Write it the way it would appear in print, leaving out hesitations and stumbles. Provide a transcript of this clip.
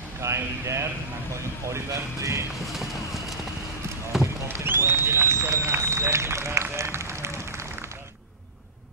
Kyle Der na koniu Oliver Green. No i po tym błędzie na 14 tym razem.